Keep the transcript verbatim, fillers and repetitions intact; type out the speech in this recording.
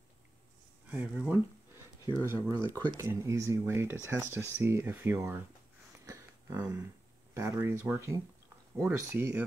Hi everyone, here is a really quick and easy way to test to see if your um, battery is working, or to see if